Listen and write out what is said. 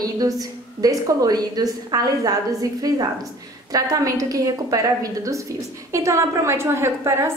Descoloridos, alisados e frisados. Tratamento que recupera a vida dos fios. Então ela promete uma recuperação.